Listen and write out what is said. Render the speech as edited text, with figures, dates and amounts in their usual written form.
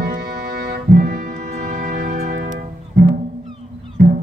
(no speech)